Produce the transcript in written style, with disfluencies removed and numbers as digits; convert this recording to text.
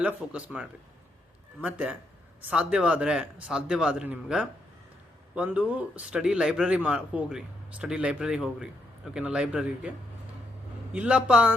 Focus ಮಾಡಿರಿ. ಮತ್ತು ಸಾಧ್ಯವಾದರೆ ನಿಮ್ಗೆ ಒಂದು ಸ್ಟಡಿ ಲೈಬ್ರರಿ ಹೋಗ್ರಿ, ಸ್ಟಡಿ ಲೈಬ್ರರಿಗೆ ಹೋಗ್ರಿ, ಓಕೆನಾ? ಲೈಬ್ರರಿಗೆ ಇಲ್ಲಪ್ಪ.